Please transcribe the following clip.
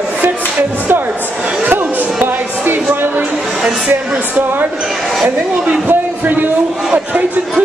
Fits and Starts, coached by Steve Riley and Sam Broussard, and they will be playing for you a Cajun.